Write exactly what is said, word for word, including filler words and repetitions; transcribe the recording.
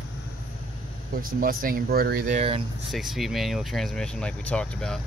Of course, the Mustang embroidery there and six-speed manual transmission like we talked about.